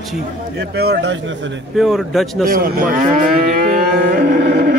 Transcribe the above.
जी। ये pure Dutch नस्ल है। प्योर डच नस्ल माशाअल्लाह। ये देखें।